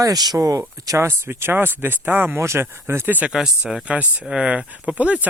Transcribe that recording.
Що час від часу десь там може занестися якась попелиця.